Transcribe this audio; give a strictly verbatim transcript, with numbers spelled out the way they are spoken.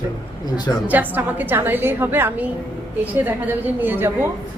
ইনশাআল্লাহ। জাস্ট আমাকে জানাইলেই হবে, আমি এসে দেখা যাবে যে নিয়ে যাব।